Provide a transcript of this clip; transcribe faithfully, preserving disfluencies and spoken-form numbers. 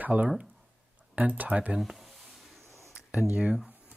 Color and type in a new.